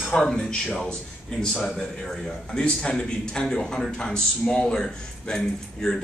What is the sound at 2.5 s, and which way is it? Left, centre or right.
A man's voice, centre.